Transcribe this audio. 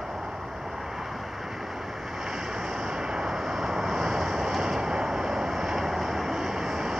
(no speech)